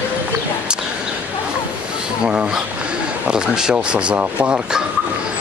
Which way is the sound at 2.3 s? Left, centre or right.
Centre.